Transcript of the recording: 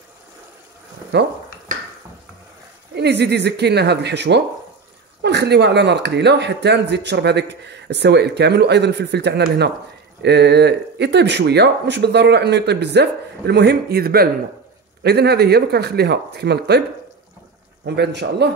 ها يعني يزيد يزكي لنا هذه الحشوه ونخليوها على نار قليله حتى تزيد تشرب هذاك السوائل كامل. وأيضا الفلفل تاعنا لهنا يطيب شوية، مش بالضرورة انه يطيب بزاف، المهم يذبل لنا. إذا هذه هي، دوكا نخليها تكمل طيب ومن بعد ان شاء الله.